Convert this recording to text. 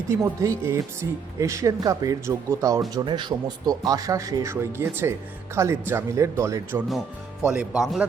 ইতিমধ্যেই AFC Asian কাপের যোগ্যতা অর্জনের সমস্ত আশা শেষ হয়ে গিয়েছে খালিদ জামিলের দলের জন্য। ফলে বাংলা।